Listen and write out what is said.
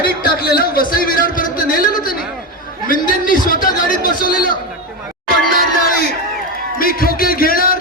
गाडीत टाकलेलं, वसई विरार पर्यंत नेलं ना त्यांनी. मिंदेंनी स्वतः गाडीत बसवलेलं. पडणार नाही, मी खोके घेणार.